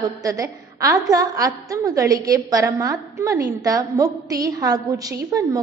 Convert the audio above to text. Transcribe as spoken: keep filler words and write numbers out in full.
ಆಗುತ್ತದೆ. ಆಗ ಆತ್ಮಗಳಿಗೆ ಪರಮಾತ್ಮನಿಂದ ಮುಕ್ತಿ ಹಾಗೂ ಜೀವನ್ಮುಕ್ತಿ.